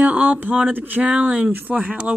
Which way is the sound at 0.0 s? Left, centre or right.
Right.